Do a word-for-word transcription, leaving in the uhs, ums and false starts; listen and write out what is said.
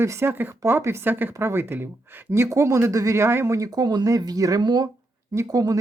Всяких пап і всяких правителів. Нікому не довіряємо, нікому не віримо, нікому не.